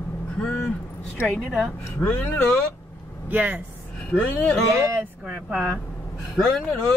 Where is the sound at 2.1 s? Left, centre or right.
Centre.